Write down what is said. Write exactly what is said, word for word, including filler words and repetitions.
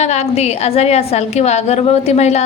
अगदी आजारी असाल किंवा गर्भवती महिला.